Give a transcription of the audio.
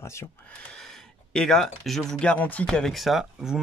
Et là, je vous garantis qu'avec ça, vous